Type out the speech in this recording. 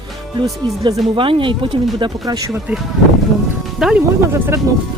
Плюс із для зимування, і потім він буде покращувати ґрунт. Далі можна вже всередину.